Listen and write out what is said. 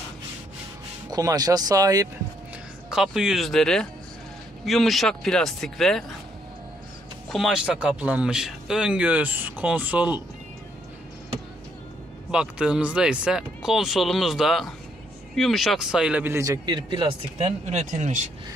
kumaşa sahip. Kapı yüzleri yumuşak plastik ve kumaşla kaplanmış. Ön göğüs konsol baktığımızda ise konsolumuz da yumuşak sayılabilecek bir plastikten üretilmiş.